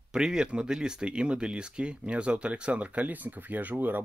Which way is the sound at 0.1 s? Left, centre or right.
Centre.